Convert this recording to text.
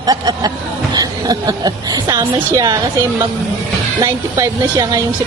Sama siya kasi mag 95 na siya ngayong.